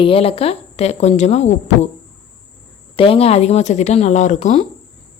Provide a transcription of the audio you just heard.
ஏலக்காய், கொஞ்சமாக உப்பு. தேங்காய் அதிகமாக சேர்த்துக்கிட்டா நல்லாயிருக்கும்.